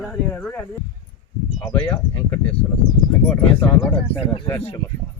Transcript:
Abhaya Venkateswara Swamy, Narasimhaswamy.